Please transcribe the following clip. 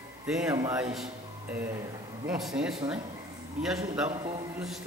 Tenha mais bom senso, né? E ajudar o povo dos